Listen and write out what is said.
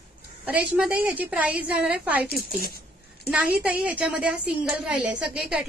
रेशमाताई, ह्याची प्राइस जाणार आहे 550. नाही ताई, ह्याच्यामध्ये हा सिंगल राहिलाय. सगळे.